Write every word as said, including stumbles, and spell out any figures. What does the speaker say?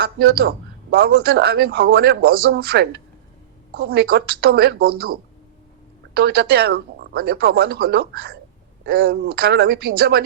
আত্মীয় তো বাবা বলতেন আমি ভগবানের বজম ফ্রেন্ড, খুব নিকটতমের বন্ধু। তো এটাতে মানে প্রমাণ হলো, কারণ আমি পিৎজা বানিয়ে।